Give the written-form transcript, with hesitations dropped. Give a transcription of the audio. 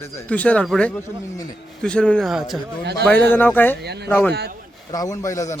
तुषार हरपुडे. रोशन मिनमिने. तुषार हा, अच्छा. बैलाचं नाव काय आहे? रावण. रावण बैलाचा.